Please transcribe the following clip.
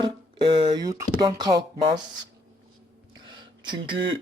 YouTube'dan kalkmaz. Çünkü